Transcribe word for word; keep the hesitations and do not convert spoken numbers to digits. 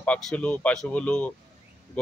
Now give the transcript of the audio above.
పక్షులు, పశువులు.